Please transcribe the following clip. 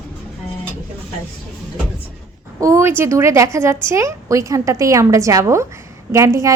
হ্যাঁ, এখানে 5 star hotel আছে। ওই যে দূরে দেখা যাচ্ছে ওইখানটাতেই আমরা যাব। গেন্টিং।